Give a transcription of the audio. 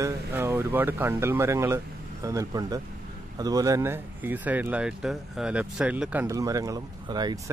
ഒരുപാട് കണ്ടൽ മരങ്ങൾ നിൽപ്പുണ്ട്. അതുപോലെ തന്നെ ഈ സൈഡിലായിട്ട് ലെഫ്റ്റ് സൈഡിൽ കണ്ടൽ മരങ്ങളും റൈറ്റ്.